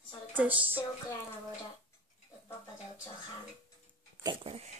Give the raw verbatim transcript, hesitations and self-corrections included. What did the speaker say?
Dan zou de kans Dus veel kleiner worden dat papa dood zou gaan. Kijk maar.